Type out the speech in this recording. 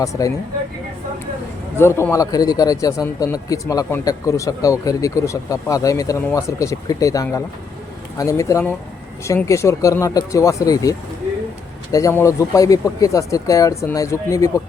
वासराने. जर तुम्हाला खरेदी करायची असेल तर नक्कीच मला कॉन्टॅक्ट करू शकता व खरेदी करू शकता. पाहताय मित्रांनो, वासर कसे फिट आहेत अंगाला. आणि मित्रांनो, शंकेश्वर कर्नाटकचे वासरं इथे, त्याच्यामुळं झुपाई बी पक्कीच असतात, काही अडचण नाही, झुपणी बी पक्की.